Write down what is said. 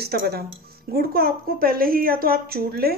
पिस्ता बादाम। गुड़ को आपको पहले ही या तो आप चूर लें।